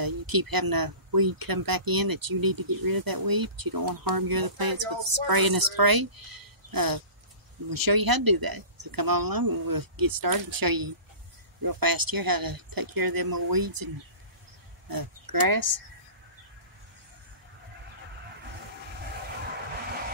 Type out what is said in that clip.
You keep having a weed come back in that you need to get rid of that weed, but you don't want to harm your other plants with spraying a spray. We'll show you how to do that. So come on along and we'll get started and show you real fast here how to take care of them old weeds and grass.